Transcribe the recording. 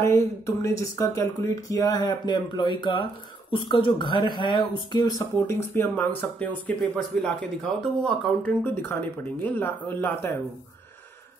तुमने जिसका कैलकुलेट किया है अपने एम्प्लॉय का, उसका जो घर है उसके सपोर्टिंग्स भी हम मांग सकते हैं, उसके पेपर्स भी लाके दिखाओ, तो वो अकाउंटेंट को दिखाने पड़ेंगे, लाता है वो।